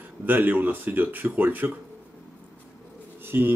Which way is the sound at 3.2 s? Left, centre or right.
Right.